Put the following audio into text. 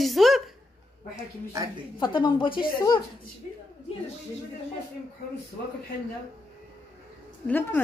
السواك فاطمة ما بغيتيش السواك؟ السواك الحنة. لا.